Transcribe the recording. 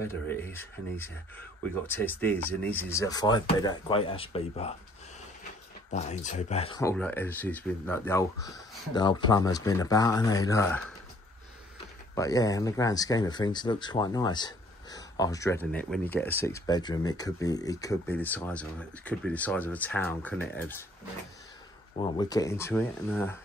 Bedder it is, and he's we got to test his, and his is a 5 bed at Great Ashby, but that ain't too bad. Oh, look, he's been like the old plumber's been about, hasn't he? Look. But yeah, in the grand scheme of things, it looks quite nice. I was dreading it when you get a 6 bedroom. It could be the size of a town, couldn't it, Ebs? Yeah. Well, we're getting to it, and.